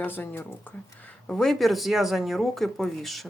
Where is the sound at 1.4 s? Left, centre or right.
Centre.